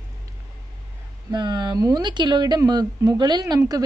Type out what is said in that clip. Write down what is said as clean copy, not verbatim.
3 കിലോയുടെ മുകളിൽ നമുക്ക്